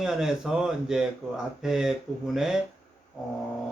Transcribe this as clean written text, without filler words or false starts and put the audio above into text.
면에서 이제 그 앞에 부분에